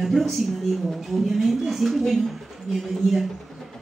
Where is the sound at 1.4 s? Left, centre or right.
Centre.